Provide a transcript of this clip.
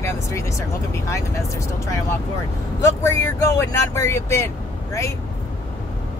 Down the street, they start looking behind them as they're still trying to walk forward. Look where you're going, not where you've been, right?